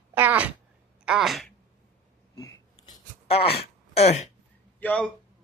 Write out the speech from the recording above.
Ah, ah, ah, Y'all.